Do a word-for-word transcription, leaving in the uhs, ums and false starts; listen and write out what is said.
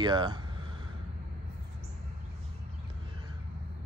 Uh,